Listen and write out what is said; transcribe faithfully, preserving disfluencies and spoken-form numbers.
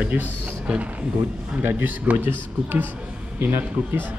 Gajus, go, Gajus Gojes cookies, peanut cookies.